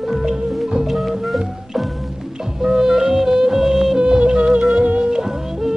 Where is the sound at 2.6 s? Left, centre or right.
Centre.